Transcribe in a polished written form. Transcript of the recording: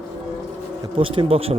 Paschim box.